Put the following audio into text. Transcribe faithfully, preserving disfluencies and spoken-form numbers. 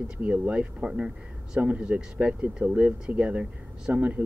To be a life partner, someone who's expected to live together, someone who